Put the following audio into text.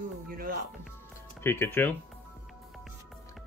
Ooh, you know that one. Pikachu.